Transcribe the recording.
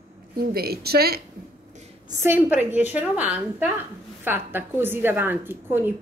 Invece, sempre 10,90, fatta così davanti con i